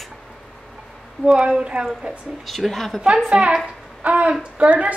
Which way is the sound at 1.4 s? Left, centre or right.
Centre.